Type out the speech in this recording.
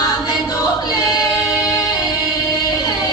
Δεν το.